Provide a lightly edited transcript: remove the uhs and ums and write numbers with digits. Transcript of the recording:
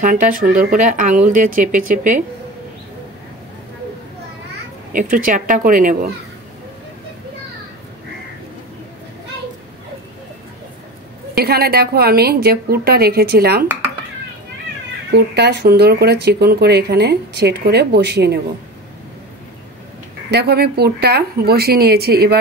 এখানটা সুন্দর করে আঙুল দিয়ে চেপে চেপে একটু চ্যাপটা করে নেব। এখানে দেখো আমি যে পুরটা রেখেছিলাম, পুরটা সুন্দর করে চিকন করে এখানে ছেট করে বসিয়ে নেব। দেখো আমি পুরটা বসিয়ে নিয়েছি। এবার